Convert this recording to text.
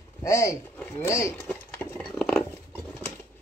Hey, hey.